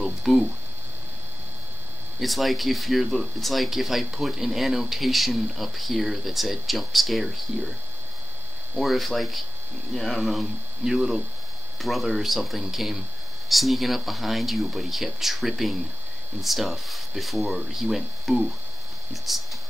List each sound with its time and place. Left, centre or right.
0.0 s a sound: centre
2.1 s speech: centre
8.7 s speech: centre
10.8 s speech: centre